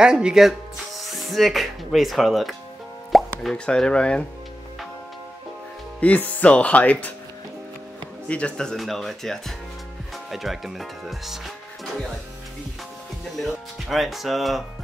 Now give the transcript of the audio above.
And you get sick race car look. Are you excited, Ryan? He's so hyped. He just doesn't know it yet. I dragged him into this. Alright, so